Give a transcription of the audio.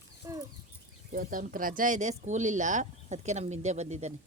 ಇವತ್ತು ಅವ್ನಿಗೆ ರಜಾ ಇದೆ, ಸ್ಕೂಲ್ ಇಲ್ಲ, ಅದಕ್ಕೆ ನಮ್ಮ ಹಿಂದೆ ಬಂದಿದ್ದಾನೆ.